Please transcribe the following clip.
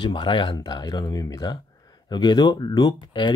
말아야 한다. 이런 의미입니다. 여기에도 look at.